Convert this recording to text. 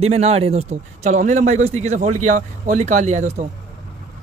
में ना अड़े दोस्तों। चलो हमने लंबाई को इस तरीके से फोल्ड किया और निकाल लिया है दोस्तों।